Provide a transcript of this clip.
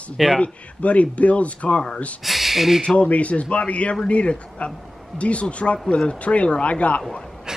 Yeah. Buddy builds cars, and he told me, he says, Bobby, you ever need a diesel truck with a trailer? I got one.